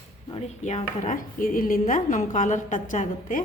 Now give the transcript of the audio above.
ನೋಡಿ ಯಾವ ಥರ ಇಲ್ಲಿಂದ ನಮ್ಮ ಕಾಲರ್ ಟಚ್ ಆಗುತ್ತೆ.